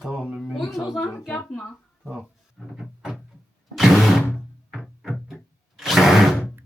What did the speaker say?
Tamam, benim Oyun bozanlık yapma. Tamam.